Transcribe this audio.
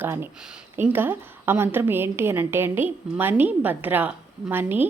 కానీ. ఇంకా ఆ మంత్రం ఏంటి అని అంటే అండి, మణి భద్ర, మణి.